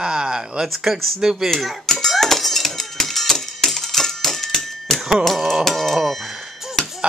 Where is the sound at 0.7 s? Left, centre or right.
Centre.